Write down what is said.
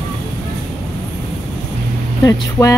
The